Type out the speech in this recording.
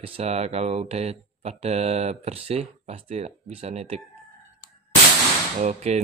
Bisa kalau udah pada bersih pasti bisa nitik. Oke,